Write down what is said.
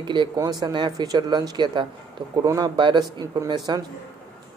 के लिए कौन सा नया फीचर लॉन्च किया था? तो corona virus information.